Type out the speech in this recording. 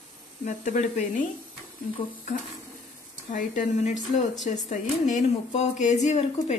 మెత్తబడిపోయినాయి. ఇంకొక 5-10 మినిట్స్లో వచ్చేస్తాయి. నేను 3/4 కేజీ వరకు.